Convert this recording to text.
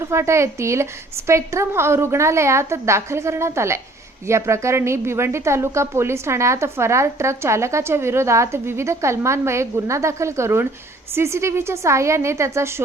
फाटा येथील स्पेक्ट्रम रुग्णालयात दाखल करण्यात आलाय. या प्रकरणी भिवंडी तालुका पोलीस ठाण्यात फरार ट्रक चालकाच्या विरोधात विविध कलमान्वये गुन्हा दाखल करून सीसीटीव्हीच्या सहाय्याने त्याचा शोध.